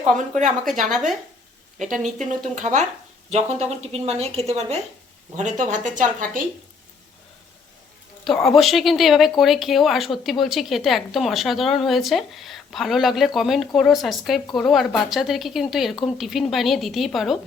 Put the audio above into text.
Comment করে আমাকে জানাবে। এটা নিত্য নতুন খাবার, যখন তখন টিফিন বানিয়ে খেতে পারবে, ঘরে তো ভাতের চাল থাকেই। তো অবশ্যই কিন্তু এভাবে করে খেয়েও, আর সত্যি বলছি খেতে একদম অসাধারণ হয়েছে। ভালো লাগলে কমেন্ট করো, সাবস্ক্রাইব করো, আর বাচ্চাদেরকে কিন্তু এরকম টিফিন বানিয়ে দিতেই পারো।